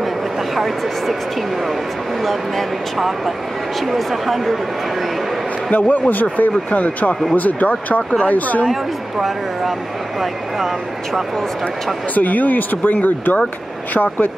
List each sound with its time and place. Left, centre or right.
0.6 s speech: centre
2.2 s speech: centre
5.7 s a man's voice: left
9.2 s speech: centre
12.1 s a man's voice: left